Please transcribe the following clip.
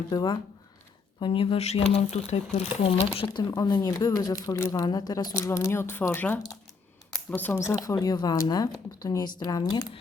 Była, ponieważ ja mam tutaj perfumy, przy tym one nie były zafoliowane, teraz już Wam nie otworzę, bo są zafoliowane, bo to nie jest dla mnie.